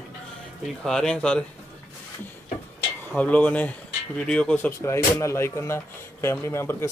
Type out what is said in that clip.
ये खा रहे हैं सारे। आप लोगों ने वीडियो को सब्सक्राइब करना, लाइक करना, फैमिली मेम्बर के।